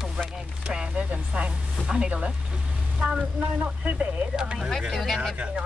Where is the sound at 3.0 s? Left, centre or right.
Centre.